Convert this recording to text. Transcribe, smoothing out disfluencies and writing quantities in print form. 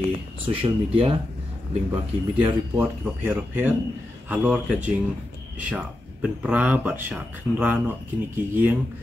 Social media, lyngba ki media report kiba pher pher halor ka jingshah pynpra bad shah khynra noh kine ki ïing.